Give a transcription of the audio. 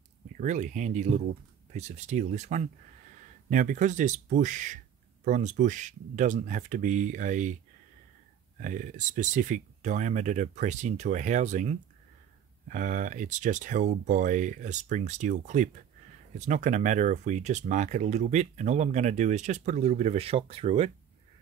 Really handy little piece of steel, this one. Now, because this bush, bronze bush, doesn't have to be a specific diameter to press into a housing, it's just held by a spring steel clip. It's not going to matter if we just mark it a little bit, and all I'm going to do is just put a little bit of a shock through it.